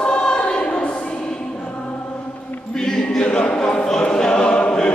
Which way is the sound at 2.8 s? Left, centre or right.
Left.